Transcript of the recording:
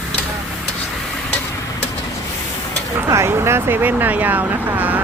ขายอยู่หน้าเซเว่นนายาวนะคะ